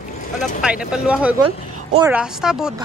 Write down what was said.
অলপ পাইনেপল লোৱা হৈ গ'ল। অ' ৰাস্তা বহুত।